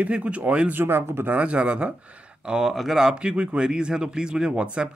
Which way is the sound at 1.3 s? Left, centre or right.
Right.